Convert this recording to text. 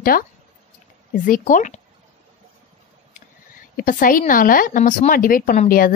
Is equal, இப்போ சைன்னால நம்ம சும்மா டிவைட் பண்ண முடியாது.